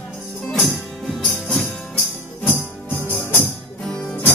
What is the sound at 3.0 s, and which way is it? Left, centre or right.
Music, left.